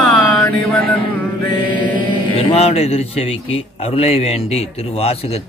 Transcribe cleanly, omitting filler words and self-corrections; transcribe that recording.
பெருமானுடைய திருச்செவிக்கு அருளை வேண்டி திருவாசகத்தை.